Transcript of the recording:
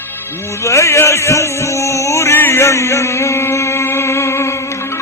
உதய சூரியன்.